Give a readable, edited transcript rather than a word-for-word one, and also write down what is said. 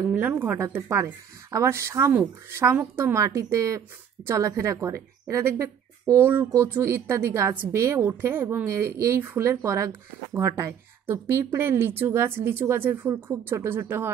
মিলন ঘটাতে পারে। আবার শামুক, শামুক তো মাটিতে চলাফেরা করে, এরা দেখবে ওল, কচু ইত্যাদি গাছ বেয়ে ওঠে এবং এই ফুলের পরাগ ঘটায়। তো পিঁপড়ে লিচু গাছ, লিচু গাছের ফুল খুব ছোট ছোট হয়।